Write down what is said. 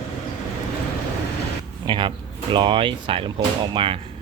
นะครับร้อยสายลำโพงออกมา